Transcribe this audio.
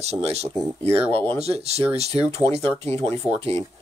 Some nice looking year. What one is it? Series 2, 2013, 2014.